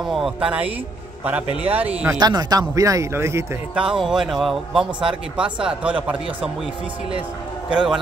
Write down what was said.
Están ahí para pelear y... No están, no estamos, bien ahí, lo dijiste. Estamos, bueno, vamos a ver qué pasa. Todos los partidos son muy difíciles. Creo que van